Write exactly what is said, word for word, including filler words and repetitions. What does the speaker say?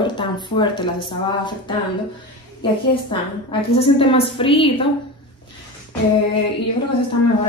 Tan fuerte las estaba afectando. Y aquí están. Aquí se siente más frío. Eh, y yo creo que se está mejor.